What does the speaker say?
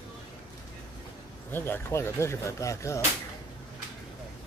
They got quite a bit if I back up.